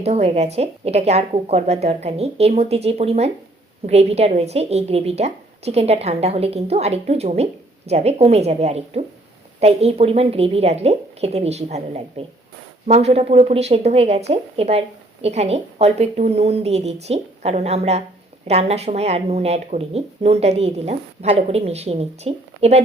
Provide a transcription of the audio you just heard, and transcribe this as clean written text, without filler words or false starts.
হয়ে গেছে, এটাকে আর কুক করবার দরকার নেই। এর মধ্যে যে পরিমাণ গ্রেভিটা রয়েছে, এই গ্রেভিটা চিকেনটা ঠান্ডা হলে কিন্তু আরেকটু জমে যাবে, কমে যাবে আরেকটু। তাই এই পরিমাণ গ্রেভি রাখলে খেতে বেশি ভালো লাগবে। মাংসটা পুরোপুরি সেদ্ধ হয়ে গেছে। এবার এখানে অল্প একটু নুন দিয়ে দিচ্ছি, কারণ আমরা রান্নার সময় আর নুন অ্যাড করিনি। নুনটা দিয়ে দিলাম, ভালো করে মিশিয়ে নিচ্ছি। এবার।